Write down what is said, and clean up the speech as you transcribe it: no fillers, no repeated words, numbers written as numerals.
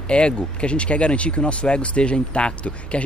ego, porque a gente quer garantir que o nosso ego esteja intacto, que a